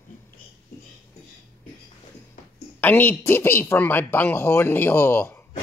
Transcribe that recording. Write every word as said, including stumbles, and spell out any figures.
I need T P from my bungholio.